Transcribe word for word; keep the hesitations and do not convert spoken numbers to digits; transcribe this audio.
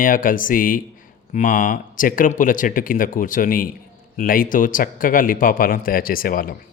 కలిసి మా చక్రం పూల చెట్టు కింద కూర్చొని లైతో చక్కగా లిపాపాలను తయారు చేసేవాళ్ళం.